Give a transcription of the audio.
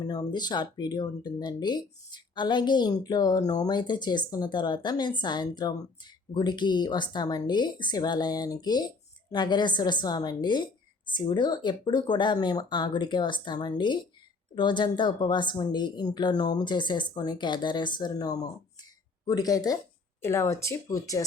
నోముది short video ఉంటుందండి. అలాగే ఇంట్లో నోమైతే చేసుకున్న తర్వాత మేము సాయంత్రం గుడికి వస్తామండి, శివాలయానికి. నగరేశ్వర స్వామి అండి శివుడు. ఎప్పుడు కూడా మేము ఆ గుడికే వస్తామండి. రోజంతా ఉపవాసం ఉండి ఇంట్లో నోము చేసేసుకొని కేదారేశ్వర నోము గుడికైతే ఇలా వచ్చి పూజ.